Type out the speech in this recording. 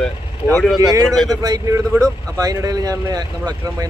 ഓടി വന്ന് 7 ഫ്ലൈറ്റിന് ഇവിടുന്ന് വിടും. അപ്പൊ അതിനിടയിൽ ഞാൻ നമ്മുടെ അക്രം ഭായി.